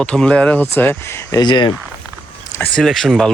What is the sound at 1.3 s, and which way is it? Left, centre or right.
Speech, left.